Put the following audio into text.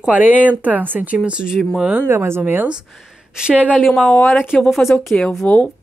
40 centímetros de manga, mais ou menos. Chega ali uma hora que eu vou fazer o quê? Eu vou